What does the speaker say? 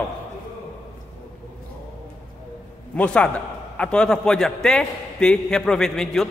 Moçada, a Toyota pode até ter reaproveitamento de outro.